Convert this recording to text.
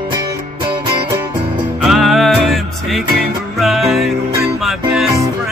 I'm taking a ride with my best friend.